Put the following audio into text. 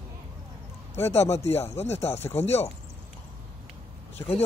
¿Dónde está Matías? ¿Dónde está? ¿Se escondió? ¿Se escondió?